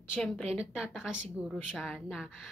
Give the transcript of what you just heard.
Siyempre, nagtataka siguro siya na